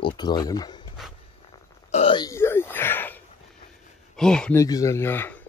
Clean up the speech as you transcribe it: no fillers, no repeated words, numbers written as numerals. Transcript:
Oturayım. Ay ay. Oh ne güzel ya.